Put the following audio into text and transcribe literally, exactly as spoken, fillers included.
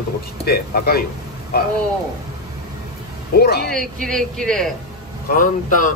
とこ切ってあかんよ。はい。ほら。きれいきれいきれい。簡単。